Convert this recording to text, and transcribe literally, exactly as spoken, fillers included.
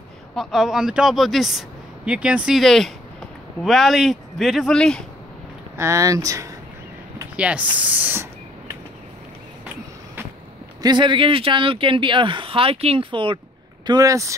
On the top of this, you can see the valley beautifully. And yes, this irrigation channel can be a hiking for tourists.